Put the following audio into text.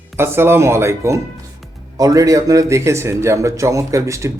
আসসালামু আলাইকুম। অলরেডি আপনারা দেখেছেন যে আমরা চমৎকার বৃষ্টি।